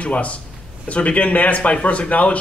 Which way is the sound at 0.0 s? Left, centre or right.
Left.